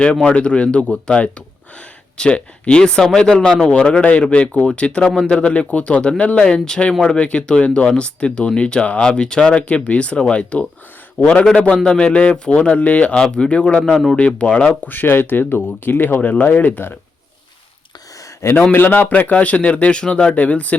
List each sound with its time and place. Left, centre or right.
0.0 s speech: centre
14.2 s speech: centre
14.8 s speech: left
18.7 s speech: left